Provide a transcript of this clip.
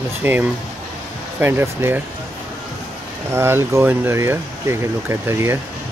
The same fender flare. I'll go in the rear, take a look at the rear.